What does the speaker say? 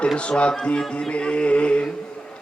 সওয়াব দিয়ে দিবে।